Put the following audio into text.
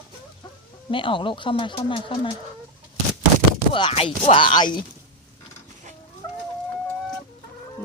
ไม่ออกลูกเข้ามาเข้ามาเข้ามา วายวาย